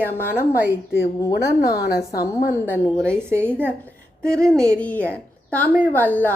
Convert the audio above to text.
மனம் வைத்து உடனான சம்பந்தன் உரை செய்த திருநெறிய தமிழ் வல்ல.